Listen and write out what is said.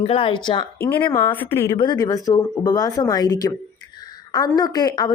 തിങ്കളാഴ്ച, ഇങ്ങനെ മാസത്തിൽ 20 ദിവസവും ഉപവാസമായിരിക്കും. അന്നൊക്കെ.